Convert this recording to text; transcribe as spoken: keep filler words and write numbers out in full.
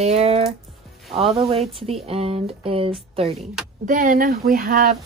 There, all the way to the end is thirty. Then we have